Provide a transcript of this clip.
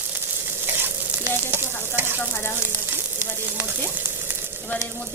পেঁয়াজটা একটু হালকা হালকা ভাজা হয়ে গেছে। এবার এর মধ্যে।